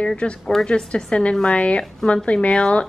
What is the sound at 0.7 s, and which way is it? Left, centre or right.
A woman's voice, centre.